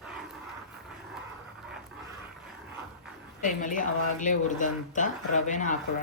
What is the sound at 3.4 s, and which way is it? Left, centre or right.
Speech, left.